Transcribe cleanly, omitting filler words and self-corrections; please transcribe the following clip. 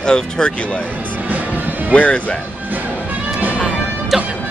Of turkey legs. Where is that? I don't know.